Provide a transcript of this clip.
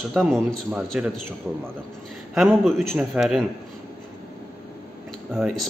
Amma onun ismarıcı elə də çox olmadı. Həmin bu 3 nəfərin.